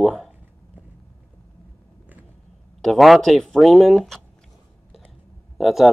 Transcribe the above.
Devonta Freeman. That's out